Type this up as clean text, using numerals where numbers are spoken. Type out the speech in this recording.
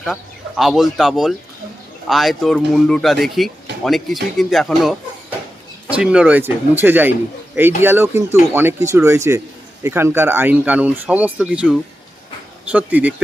আবল তাবল, আয় তোর মুন্ডুটা দেখি, অনেক কিছুই কিন্তু এখনও চিহ্ন রয়েছে, মুছে যায়নি। এই দেয়ালেও কিন্তু অনেক কিছু রয়েছে, এখানকার আইন কানুন সমস্ত কিছু সত্যি দেখতে।